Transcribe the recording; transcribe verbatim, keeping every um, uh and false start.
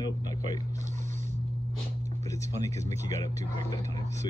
Nope, not quite. But it's funny because Mickey got up too quick that time, so.